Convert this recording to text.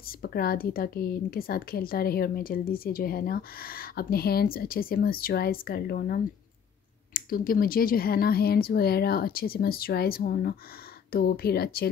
पकड़ा दी ताकि इनके साथ खेलता रहे और मैं जल्दी से जो है ना अपने हैंड्स अच्छे से मॉइस्चराइज़ कर लूँ ना, क्योंकि मुझे जो है ना हैंड्स वगैरह अच्छे से मॉइस्चराइज़ होना तो फिर अच्छे।